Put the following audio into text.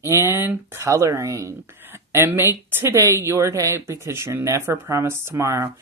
and coloring. And make today your day because you're never promised tomorrow.